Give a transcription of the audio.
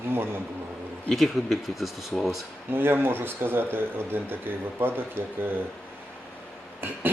Можна було говорити. Яких об'єктів це стосувалося? Ну, я можу сказати один такий випадок, як.